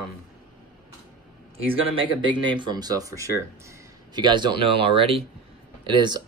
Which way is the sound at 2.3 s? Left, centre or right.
Centre.